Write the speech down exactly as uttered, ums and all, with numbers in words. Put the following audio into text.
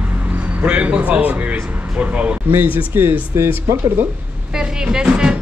Prueben, por favor, mi vecino, por favor. Me dices que este es, ¿cuál, perdón? Pernil de cerdo.